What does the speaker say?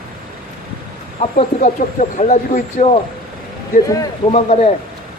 아파트가 쪽쪽 갈라지고 있죠. 이제 조만간에.